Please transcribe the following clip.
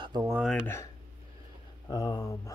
The line.